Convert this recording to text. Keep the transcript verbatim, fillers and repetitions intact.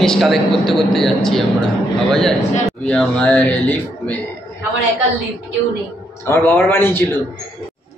জিনিস কালেক্ট করতে করতে যাচ্ছি আমরা, ভাবা যায়? हम आया है লিফট মে। আমার একার লিফট, কেউ নেই। আমার বাবার বানিয়েছিল।